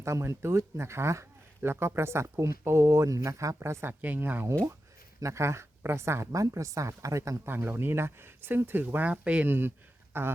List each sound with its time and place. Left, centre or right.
0.0 s speech: right
4.0 s speech: right
5.2 s speech: right
7.4 s speech: right